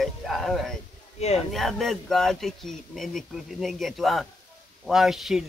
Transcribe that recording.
All right. Yes. And mi a beg God fi keep mi likkle, fi mi get one shilling.